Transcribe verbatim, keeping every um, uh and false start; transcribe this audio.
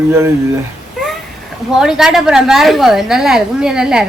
ஓடி காட்ட போறேன் பாருங்க, நல்லா இருக்கு, உண்மையா நல்லா.